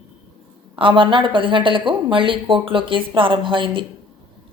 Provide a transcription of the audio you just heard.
ఆ మర్నాడు 10 గంటలకు మళ్ళీ కోర్టులో కేసు ప్రారంభమైంది.